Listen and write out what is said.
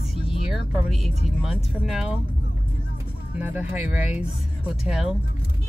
Year, probably 18 months from now. Another high-rise hotel.